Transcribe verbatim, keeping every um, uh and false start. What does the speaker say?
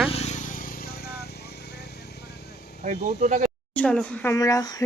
চলো আমরা।